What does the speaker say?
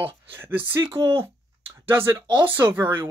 The sequel does it also very